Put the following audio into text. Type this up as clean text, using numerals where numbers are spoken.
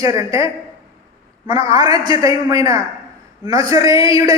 చేశారంటే మన ఆరాధ్య దైవమైన నజరేయుడైన.